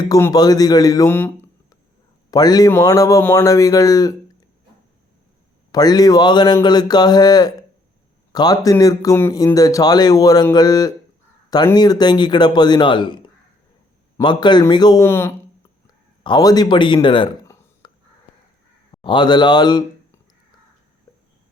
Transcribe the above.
இருக்கும் பகுதிகளிலும் பள்ளி மாணவ மாணவிகள் பள்ளி வாகனங்களுக்காக காத்து நிற்கும் இந்த சாலை ஓரங்கள் தண்ணீர் தேங்கி கிடப்பதினால் மக்கள் மிகவும் அவதிப்படுகின்றனர். ஆதலால்.